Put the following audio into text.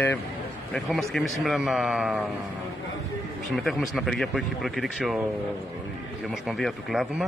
Ερχόμαστε και εμείς σήμερα να συμμετέχουμε στην απεργία που έχει προκηρύξει η Ομοσπονδία του κλάδου μας.